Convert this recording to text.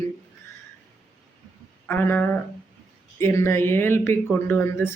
ஆனால் என்னை ஏஎல்பி கொண்டு வந்து.